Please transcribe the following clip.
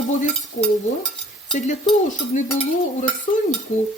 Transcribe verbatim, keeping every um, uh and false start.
Обов'язково. Це для того, щоб не було у розсольнику.